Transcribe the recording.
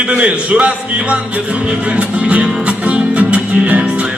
Денис, Журавський Іван, Яцук Євген. Где-то мы теряем свое.